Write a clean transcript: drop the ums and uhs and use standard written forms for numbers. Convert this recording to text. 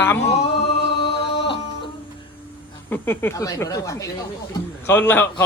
ำ อะไรของเราไว้ เขา